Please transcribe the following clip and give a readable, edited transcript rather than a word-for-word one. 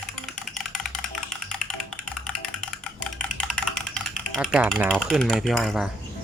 อากาศหนาวขึ้นไหมพี่อ้อยว่า